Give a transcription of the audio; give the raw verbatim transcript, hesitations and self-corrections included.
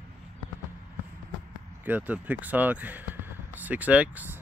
Got the Pixhawk six X.